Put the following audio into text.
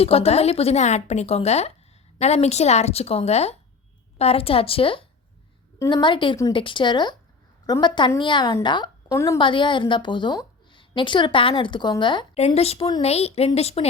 கொத்தமல்லி புதினா ஆட் பண்ணிக்கோங்க. நல்லா மிக்சியில் அரைச்சிக்கோங்க. அரைச்சாச்சு. இந்த மாதிரி இருக்கணும் டெக்ஸ்டரு. ரொம்ப தண்ணியாக வேண்டாம், ஒன்றும் பாதியாக இருந்தால் போதும். நெக்ஸ்ட் ஒரு பேன் எடுத்துக்கோங்க. 2 ஸ்பூன் நெய், 2 ஸ்பூன்.